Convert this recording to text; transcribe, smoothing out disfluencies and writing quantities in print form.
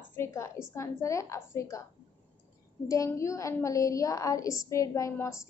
Africa. इसका answer है Africa. Dengue and malaria are spread by mosquito.